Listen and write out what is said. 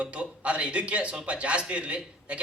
ಗೊತ್ತು, ಆದರೆ ಇದಕ್ಕೆ ಸ್ವಲ್ಪ ಜಾಸ್ತಿ ಇರಲಿ. ಯಾಕೆ.